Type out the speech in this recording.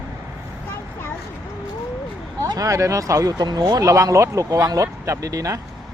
ไดโนเสาร์อยู่ตรงนู้น ใช่ไดโนเสาร์อยู่ตรงนู้น ระวังรถลูกระวังรถจับดีๆนะ